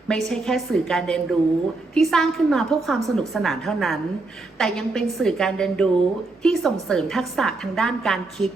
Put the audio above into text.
ไม่ใช่แค่สื่อการเรียนรู้ที่สร้างขึ้นมาเพื่อความสนุกสนานเท่านั้น แต่ยังเป็นสื่อการเรียนรู้ที่ส่งเสริมทักษะทางด้านการคิด